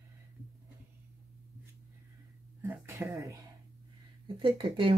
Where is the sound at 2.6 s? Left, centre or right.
Centre.